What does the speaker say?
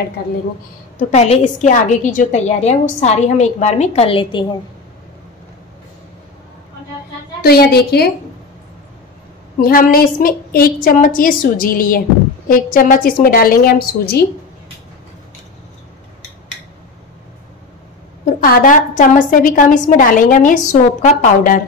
Add कर लेंगे। तो पहले इसके आगे की जो तैयारी है वो सारी हम एक बार में कर लेते हैं। तो यह देखिए, यहाँ हमने इसमें 1 चम्मच ये सूजी ली है। 1 चम्मच इसमें डालेंगे हम सूजी और आधा चम्मच से भी कम इसमें डालेंगे हम ये सौंफ का पाउडर।